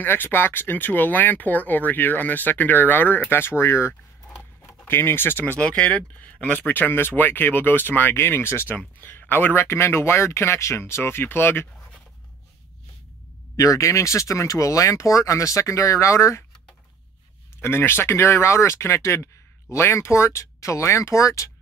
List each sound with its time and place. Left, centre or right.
0.0 s speech: left
5.6 s speech: centre; by 11.9 s left
13.6 s speech: left
17.6 s speech: left